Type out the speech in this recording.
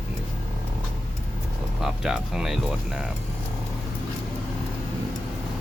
รถพับจากข้างในรถนะครับ